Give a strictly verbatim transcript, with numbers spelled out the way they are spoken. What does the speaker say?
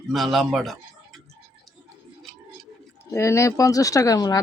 না, লাম্বাটা। এনে পঞ্চাশ টাকার মূল।